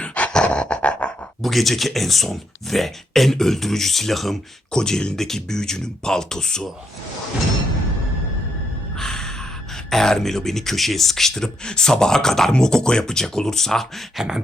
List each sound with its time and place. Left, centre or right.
0.0 s a sound: left
1.4 s speech: centre
4.7 s speech: centre
9.0 s gasp: centre
9.9 s speech: centre
14.2 s beatboxing: centre